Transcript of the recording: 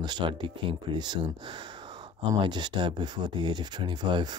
Start decaying pretty soon. I might just die before the age of 25.